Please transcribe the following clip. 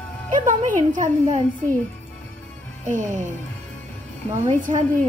เอ๊ะมองไม่เห็นชัดเลยสิ เอ๊ะ มองไม่ชัดดิ